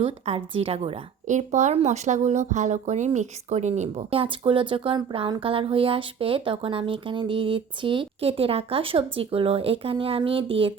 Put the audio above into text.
আর জিরা গুঁড়া। এরপর মশলাগুলো ভালো করে মিক্স করে নিব। পেঁয়াজগুলো যখন ব্রাউন কালার হয়ে আসবে তখন আমি এখানে দিয়ে দিচ্ছি কেটে রাখা সবজিগুলো। এখানে আমি দিয়ে